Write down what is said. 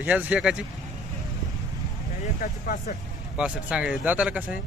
ह्याच एकाची? एकाची 65. 65 सांगाय. दाताला कसं आहे?